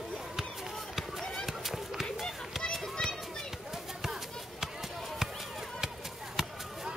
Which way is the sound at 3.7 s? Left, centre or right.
Centre.